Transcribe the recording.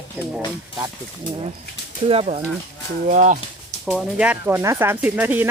เป็นบ่ตัดจุด เครือบ่นี่ เครือ ขออนุญาตก่อนนะ 30 นาทีนะ